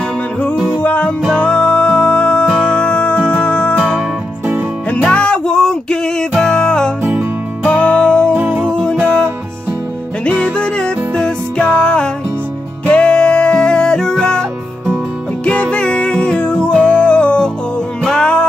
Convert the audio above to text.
And who I'm not. And I won't give up on us. And even if the skies get rough, I'm giving you all my.